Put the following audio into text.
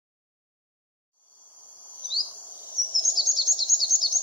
(no speech)